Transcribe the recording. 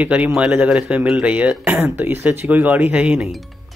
के करीब माइलेज अगर इसमें मिल रही है तो इससे अच्छी कोई गाड़ी है ही नहीं।